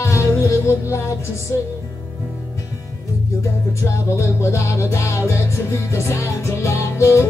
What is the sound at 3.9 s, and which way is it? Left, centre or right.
Music, left.